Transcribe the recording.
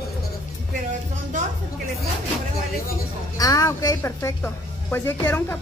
Pero son dos que le ponen, por eso vale 5. Ah, ok, perfecto. Pues yo quiero un